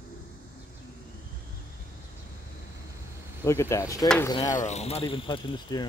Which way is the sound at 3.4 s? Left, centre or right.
Centre.